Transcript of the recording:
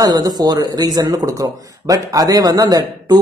அது வந்து 4 ரீசன் கொடுக்குறோம். பட் அதே வந்து அந்த 2.